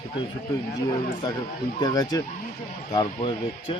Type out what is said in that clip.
ছুটে ছুটে গিয়ে তাকে খুঁজতে গেছে, তারপরে দেখছে।